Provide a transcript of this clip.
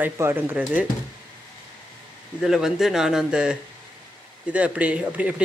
ட்ரைபாடுங்கிறது. இதில் வந்து நான் அந்த இதை அப்படி அப்படி அப்படி.